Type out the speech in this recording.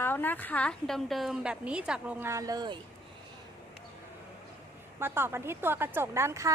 นะคะ เดิมๆแบบนี้จากโรงงานเลย มาต่อกันที่ตัวกระจกด้านข้าง